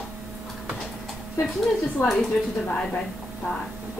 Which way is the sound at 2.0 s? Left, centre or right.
Left.